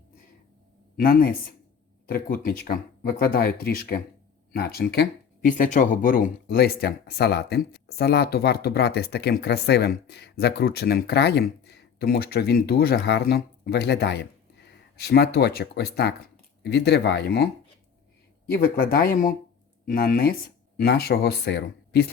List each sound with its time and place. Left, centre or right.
1.0 s speech: left